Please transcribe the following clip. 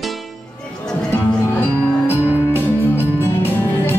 (no speech)